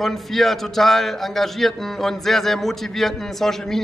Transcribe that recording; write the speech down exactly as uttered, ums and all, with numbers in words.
Von vier total engagierten und sehr, sehr motivierten Social Media.